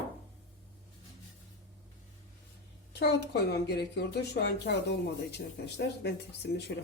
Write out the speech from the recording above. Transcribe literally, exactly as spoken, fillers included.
Kağıt koymam gerekiyordu. Şu an kağıt olmadığı için arkadaşlar ben tepsimi şöyle